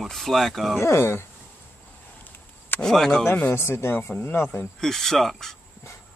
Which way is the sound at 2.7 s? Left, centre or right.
Centre.